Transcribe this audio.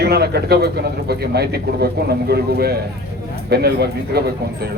ಜೀವನನ ಕಟ್ಕೋಬೇಕು ಅನ್ನೋದ್ರ ಬಗ್ಗೆ ಮಾಹಿತಿ ಕೊಡಬೇಕು, ನಮ್ಗಳಿಗೂ ಬೆನ್ನೆಲುಬಾಗಿ ನಿಂತ್ಕೋಬೇಕು ಅಂತ ಹೇಳಿ.